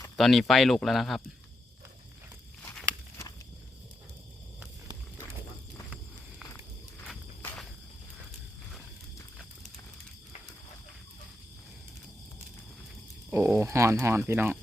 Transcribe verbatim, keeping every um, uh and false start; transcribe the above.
ตอนนี้ไฟลุกแล้วนะครับ โอ้โอ้ฮ้อนฮ้อนพี่น้อง